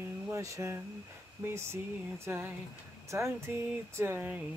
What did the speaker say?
ว่าฉันไม่เสียใจ ทั้งที่ใจ